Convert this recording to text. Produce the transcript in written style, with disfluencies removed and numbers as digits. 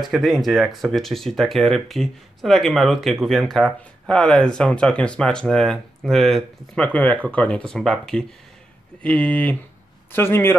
Kiedy indziej, jak sobie czyścić takie rybki. Są takie malutkie gówienka, ale są całkiem smaczne. Smakują jak okonie, to są babki. I co z nimi